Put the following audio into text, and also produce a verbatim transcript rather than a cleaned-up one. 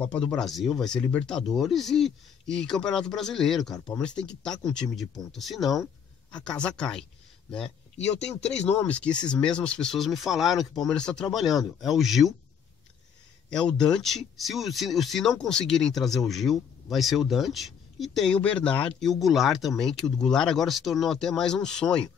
Copa do Brasil, vai ser Libertadores e, e Campeonato Brasileiro, cara. O Palmeiras tem que estar com um time de ponta, senão a casa cai, né? E eu tenho três nomes que essas mesmas pessoas me falaram que o Palmeiras está trabalhando. É o Gil, é o Dante. Se, se, se não conseguirem trazer o Gil, vai ser o Dante. E tem o Bernard e o Goulart também, que o Goulart agora se tornou até mais um sonho.